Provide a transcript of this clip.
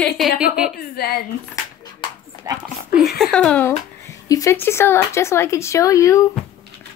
No sense. No. You fixed yourself up just so I could show you.